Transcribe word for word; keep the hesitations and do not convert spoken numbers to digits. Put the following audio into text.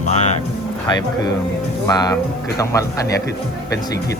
มากไทยคือมาคือต้องมาอันเนี้ยคือเป็นสิ่งที่